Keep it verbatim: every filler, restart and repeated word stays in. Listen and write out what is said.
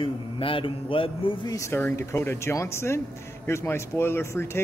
Madame Web movie starring Dakota Johnson. Here's my spoiler-free take.